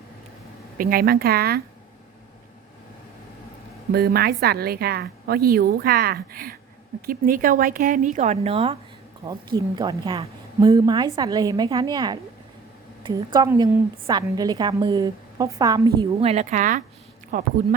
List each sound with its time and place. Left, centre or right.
0.8 s a woman's voice: right
3.9 s a woman's voice: right; by 16.3 s centre
16.3 s a woman's voice: right